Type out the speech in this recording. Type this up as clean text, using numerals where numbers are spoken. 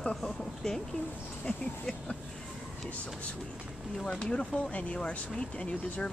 Thank you. Thank you. She's so sweet. You are beautiful and you are sweet and you deserve